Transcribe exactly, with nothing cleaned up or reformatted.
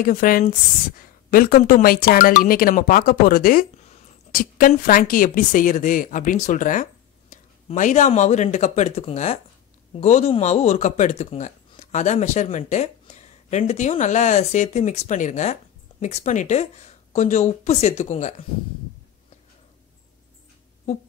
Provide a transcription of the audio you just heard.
வணக்கம் friends, welcome to my channel. இன்றைக்கி நம்ம பார்க்க போகிறது சிக்கன் ஃப்ராங்கி எப்படி செய்கிறது அப்படின்னு சொல்கிறேன். மைதா மாவு ரெண்டு கப் எடுத்துக்கோங்க, கோதுமை மாவு ஒரு கப் எடுத்துக்கோங்க. அதான் மெஷர்மெண்ட்டு. ரெண்டுத்தையும் நல்லா சேர்த்து மிக்ஸ் பண்ணிடுங்க. மிக்ஸ் பண்ணிவிட்டு கொஞ்சம் உப்பு சேர்த்துக்கோங்க. உப்பு.